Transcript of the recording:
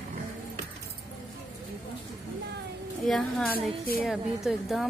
यहाँ देखिए अभी तो एकदम।